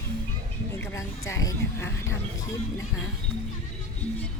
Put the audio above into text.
เป็นกำลังใจนะคะทำคลิปนะคะ